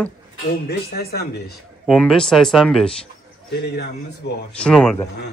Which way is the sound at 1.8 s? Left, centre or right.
Centre.